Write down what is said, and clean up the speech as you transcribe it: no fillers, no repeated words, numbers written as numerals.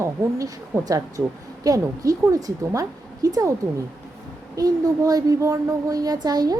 অহর্নিশি খোঁচাচ্ছ কেন? কি করেছি তোমার? কি চাও তুমি? ইন্দু ভয় বিবর্ণ হইয়া চাহিয়া।